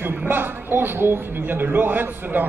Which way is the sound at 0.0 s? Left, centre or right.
Right.